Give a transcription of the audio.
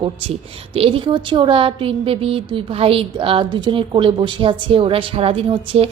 করছি। তো এদিকে হচ্ছে ওরা টুইন বেবি দুই ভাই দুজনের কোলে বসে আছে। ওরা সারাদিন হচ্ছে।